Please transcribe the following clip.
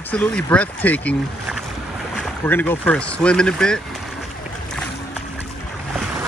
Absolutely breathtaking. We're gonna go for a swim in a bit.